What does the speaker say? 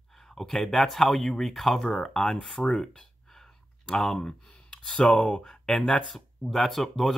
Okay, that's how you recover on fruit. So, and those